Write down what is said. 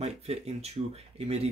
Might fit into a medieval.